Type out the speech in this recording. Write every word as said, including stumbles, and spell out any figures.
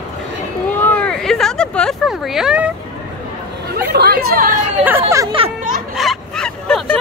Whoa, is that the bird from Rio?